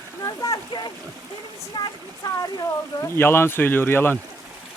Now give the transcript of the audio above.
Nazarköy benim için artık bir tarih oldu. Yalan söylüyor, yalan.